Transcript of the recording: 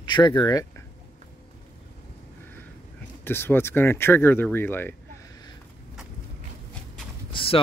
Trigger it. Just what's going to trigger the relay. So.